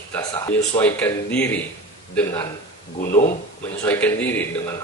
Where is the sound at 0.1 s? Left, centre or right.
Centre.